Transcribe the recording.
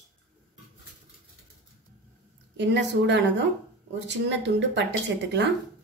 எண்ணெய் சூடானதும் ஒரு சின்ன துண்டு பட்டை சேர்த்துக்கலாம்.